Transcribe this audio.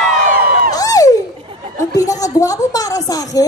Ay! Ang pinakagwapo para sa akin.